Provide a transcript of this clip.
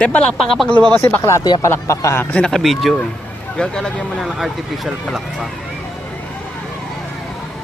Te, palakpak kapag lumabas si bakla, te, palakpak ka ha. Kasi naka-video eh. Gagalagyan mo na ng artificial palakpak.